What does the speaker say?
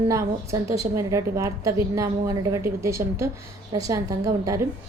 సంతోషమైనటువంటి వార్త విన్నాము అన్నటువంటి ఉద్దేశంతో ప్రశాంతంగా ఉంటారు.